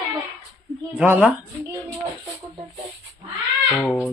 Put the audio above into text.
झाला. गेली वाटतं कुठं तर. हो.